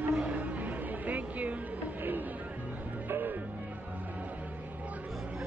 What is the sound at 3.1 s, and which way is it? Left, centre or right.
Music, right.